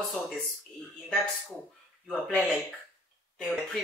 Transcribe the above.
Also, this in that school, you apply like the